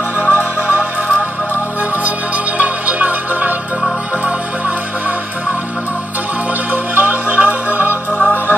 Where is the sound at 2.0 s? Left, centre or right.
Right.